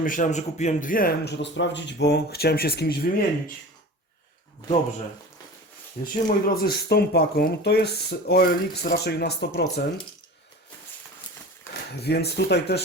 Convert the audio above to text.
Myślałem, że kupiłem dwie, muszę to sprawdzić, bo chciałem się z kimś wymienić. Dobrze. Lecimy, moi drodzy, z tą paką. To jest OLX raczej na 100%. Więc tutaj też.